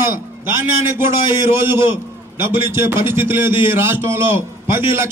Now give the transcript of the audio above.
ధాన్యానికి కూడా ఈ రోజు డబ్బులు ఇచ్చే పరిస్థితి లేదు. ఈ రాష్ట్రంలో 10 లక్షల.